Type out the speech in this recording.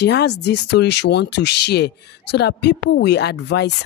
She has this story she wants to share so that people will advise.